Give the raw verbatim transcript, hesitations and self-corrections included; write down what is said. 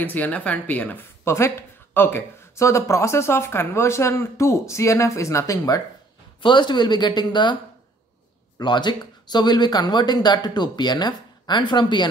C N F and P N F. Perfect. Okay. So the process of conversion to C N F is nothing but first we will be getting the logic. So we'll be converting that to P N F, and from P N